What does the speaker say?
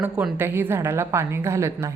कोणत्याही झाडाला पाणी घालत नाही.